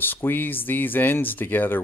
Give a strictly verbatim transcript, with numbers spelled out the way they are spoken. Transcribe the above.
Squeeze these ends together.